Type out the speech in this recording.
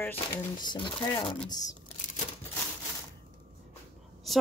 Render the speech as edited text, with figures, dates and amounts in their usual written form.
And some crayons. So